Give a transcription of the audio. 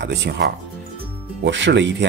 的信号。我试了一天。